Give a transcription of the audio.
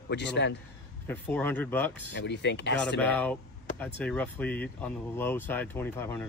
What'd you spend? Spent $400. And what do you think? Got about, I'd say roughly on the low side, $2,500.